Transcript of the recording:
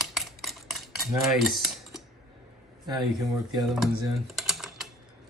Nice. Now you can work the other ones in.